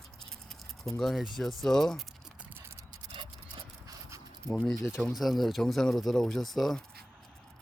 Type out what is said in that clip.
건강해지셨어? 몸이 이제 정상으로 돌아오셨어?